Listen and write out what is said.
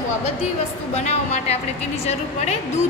આ બધી વસ્તુ બનાવવા માટે આપણે કેની જરૂર પડે? દૂધ.